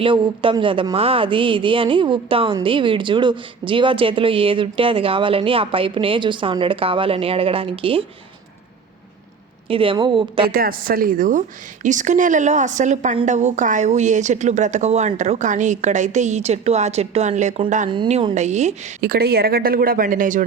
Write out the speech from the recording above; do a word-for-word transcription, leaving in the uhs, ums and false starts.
ఊపుతాం కదమ్మా అది ఇది అని ఊపుతా ఉంది. వీడు చూడు జీవా చేతిలో ఏది ఉంటే అది కావాలని ఆ పైపునే చూస్తూ ఉన్నాడు కావాలని అడగడానికి. ఇదేమో ఊపుతా అయితే అస్సలు ఇది ఇసుక నేలలో అస్సలు పండవు కాయవు, ఏ చెట్లు బ్రతకవు అంటారు. కానీ ఇక్కడైతే ఈ చెట్టు ఆ చెట్టు అని లేకుండా అన్నీ ఉండయి. ఇక్కడ ఎర్రగడ్డలు కూడా పండినాయి చూడండి.